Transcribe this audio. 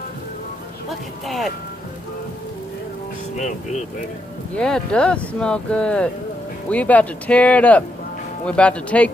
Look at that. Smell good, baby. Yeah, it does smell good. We about to tear it up. We're about to take